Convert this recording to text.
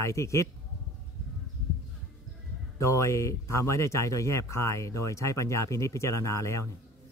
ที่คิด โดยทำไว้ในใจโดยแยบคายโดยใช้ปัญญาพินิจพิจารณาแล้วเนี่ย